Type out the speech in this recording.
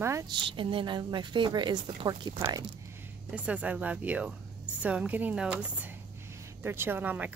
Much. And then my favorite is the porcupine. It says, I love you. So I'm getting those. They're chilling on my